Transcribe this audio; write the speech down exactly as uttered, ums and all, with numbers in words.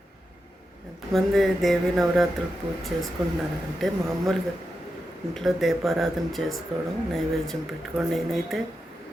ఎంతమంది దేవీ నవరాత్రులు పూజ చేసుకుంటున్నారు అంటే మామూలుగా ఇంట్లో దీపారాధన చేసుకోవడం, నైవేద్యం పెట్టుకోవడం. నేనైతే.